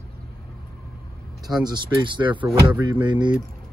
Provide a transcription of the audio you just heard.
Tons of space there for whatever you may need.